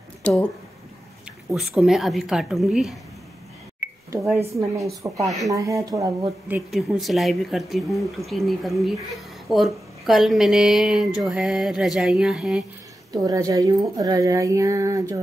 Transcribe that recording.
तो उसको मैं अभी काटूंगी। तो गाइस मैंने इसको काटना है, थोड़ा बहुत देखती हूँ, सिलाई भी करती हूँ क्योंकि नहीं करूँगी। और कल मैंने जो है रजाइयाँ हैं, तो रजाइयाँ जो।